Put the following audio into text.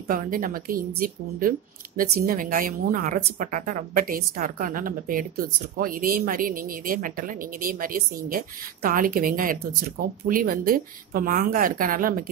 இப்போ வந்து நமக்கு இஞ்சி பூண்டு இந்த சின்ன வெங்காயம் 3 அரைச்சி போட்டால் தான் ரொம்ப டேஸ்ட்டாக இருக்கும். அதனால் நம்ம இப்போ எடுத்து வச்சுருக்கோம். இதே மாதிரியே நீங்கள் இதே மெட்டலில் நீங்கள் இதே மாதிரியே செய்யுங்க. தாளிக்க வெங்காயம் எடுத்து வச்சுருக்கோம். புளி வந்து இப்போ மாங்காய் இருக்கனால நமக்கு.